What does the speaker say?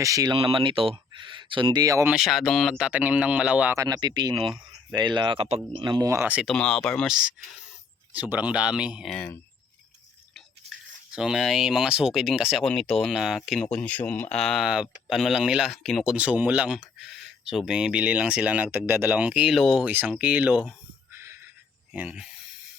Sachet lang naman ito. So hindi ako masyadong nagtatanim ng malawakan na pipino dahil kapag namunga kasi ito, mga farmers, sobrang dami. Ayan. So may mga suki din kasi ako nito na kinukonsume, ano lang nila, kinukonsumo lang. So bumibili lang sila ng tagda 2 kilo, 1 kilo. Ayan.